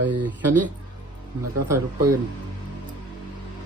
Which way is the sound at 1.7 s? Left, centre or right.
Centre.